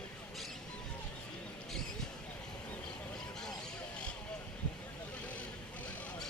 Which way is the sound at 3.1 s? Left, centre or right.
Centre.